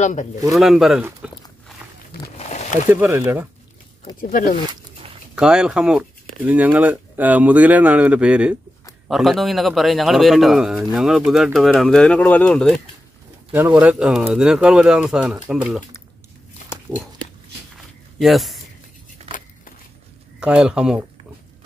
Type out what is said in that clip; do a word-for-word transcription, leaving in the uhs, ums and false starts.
ഉരുളൻ പരൽ, കച്ചിപ്പരല്ലേടാ, കച്ചിപ്പരലൊന്നും. കായൽ ഹമൂർ. ഇത് ഞങ്ങൾ മുതുകിലേന്നാണ് ഇവന്റെ പേര്. ഉറക്കം തൂങ്ങി എന്നൊക്കെ പറയും. ഞങ്ങൾ ഞങ്ങൾ പുതിയതായിട്ട് പേരാണ്. ഇത് അതിനേക്കാൾ വലുതുണ്ട്. ഇതാണ് കുറേ, ഇതിനേക്കാൾ വലുതാണ് സാധനം കണ്ടല്ലോ. ഓ യെസ്, കായൽ ഹമൂർ.